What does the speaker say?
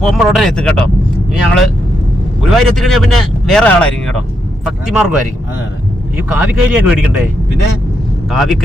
നമ്മൾ ഉടനെ എത്തും കേട്ടോ. ഇനി ഞങ്ങള് ഗുരുവായൂർ എത്തിക്കഴിഞ്ഞാൽ പിന്നെ വേറെ ആളായിരിക്കും കേട്ടോ, ഭക്തിമാർഗമായിരിക്കും. ഈ കാവിക്കരിയൊക്കെ മേടിക്കണ്ടേ? പിന്നെ. കാവി.